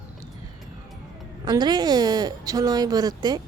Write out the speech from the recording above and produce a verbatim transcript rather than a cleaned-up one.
ಅಂದರೆ ಚಲೋ ಆಗಿ ಬರುತ್ತೆ.